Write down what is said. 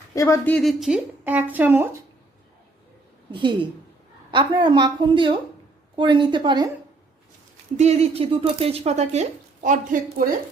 এবার দিয়ে দিচ্ছি 1 চামচ ঘি। আপনারা মাখন দিয়েও করে নিতে পারেন। দিয়ে দিচ্ছি দুটো তেজপাতাকে অর্ধেক করে।